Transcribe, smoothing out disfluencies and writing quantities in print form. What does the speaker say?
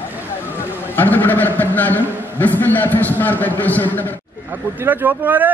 അടുത്ത കൂടെ 14 ബിസ്മില്ല fish market Kesheri. ആ കുട്ടിയിലെ ചോപ്പ്.